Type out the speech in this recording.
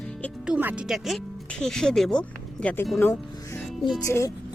একটু মাটিটাকে ঠেসে দেব যাতে কোনো নিচে।